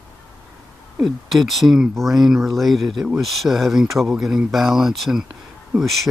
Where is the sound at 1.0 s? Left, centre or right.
Centre.